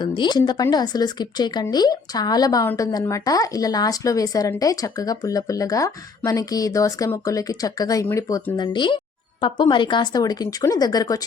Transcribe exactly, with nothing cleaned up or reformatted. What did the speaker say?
చింతపండు అసలు స్కిప్ చేయకండి, చాలా బాగుంటుంది అనమాట. ఇలా లాస్ట్లో వేసారంటే చక్కగా పుల్ల పుల్లగా మనకి దోసకాయ ముక్కలకి చక్కగా ఇమిడిపోతుందండి. పప్పు మరి కాస్త ఉడికించుకుని దగ్గరకు వచ్చి.